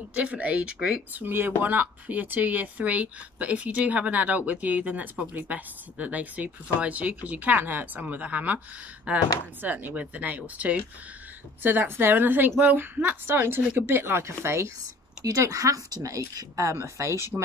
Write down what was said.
Different age groups from year 1 up, year 2, year 3. But if you do have an adult with you, then that's probably best that they supervise you, because you can hurt some with a hammer, and certainly with the nails too. So that's there, and I think, well, that's starting to look a bit like a face. You don't have to make a face. You can